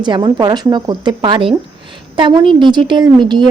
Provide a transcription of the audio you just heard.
যেমন পড়াশোনা করতে পারেন, তেমনই ডিজিটাল মিডিয়া।